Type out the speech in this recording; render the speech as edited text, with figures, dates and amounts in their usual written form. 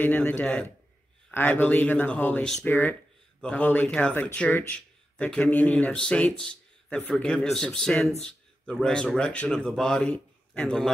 And the dead. I believe in the Holy Spirit, the Holy Catholic Church, the communion of saints, the forgiveness of sins, the resurrection of the body, and the